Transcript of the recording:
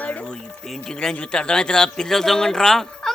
ఈ painting line చూస్తే అర్థమవుతుందా? పిల్లలు దొంగంట్రా.